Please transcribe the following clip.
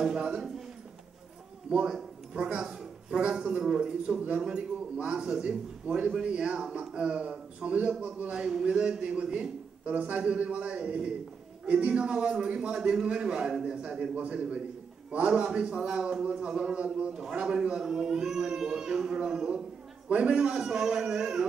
अभिवादन। म प्रकाश चन्द्र लोहनी, इन्सोप जर्मनीको महासचिव। मैले पनि यहाँ संयोजक पदको लागि उम्मेदवारी दिएको थिएँ, तर साथीहरूले मलाई यति जम्मा गर्नुभयो कि मलाई देख्नु पनि भएन त्यहाँ साथीहरू कसैले पनि। उहाँहरू आफै सल्लाह गर्नुभयो, छलफल गर्नुभयो, झगडा पनि गर्नुभयो, उफ्रिनु पनि भयो, टेबल चढाउनु भयो, कहीँ पनि मलाई सहभागी।